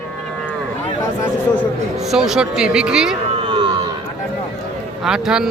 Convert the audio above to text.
64। বিক্রি 58।